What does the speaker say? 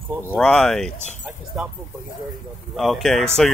Right. I can stop him, but he's already gonna be right. Okay, so.